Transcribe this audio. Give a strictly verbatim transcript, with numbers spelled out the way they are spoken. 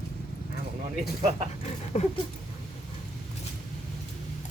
หาหมองนอนวิ่ง